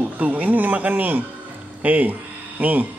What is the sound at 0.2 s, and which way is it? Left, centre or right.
Speech, right.